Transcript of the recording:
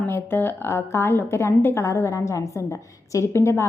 സമയത്ത് കാലിലൊക്കെ രണ്ട് കളറ് വരാൻ ചാൻസ് ഉണ്ട്. ചെരുപ്പിന്റെ.